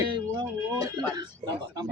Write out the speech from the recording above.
Tambah, tambah.